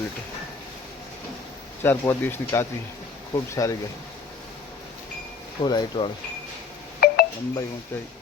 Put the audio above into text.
Litre. 4-5 દિવસની કાચી, ખૂબ સારી ગાય, ફૂલ હાઈટવાળી, લંબાઈ ઊંચાઈ.